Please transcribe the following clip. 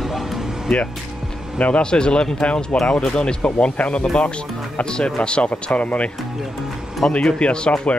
Yeah. Now that says £11. What I would have done is put £1 on the box. I'd save myself a ton of money. Yeah. On the UPS software,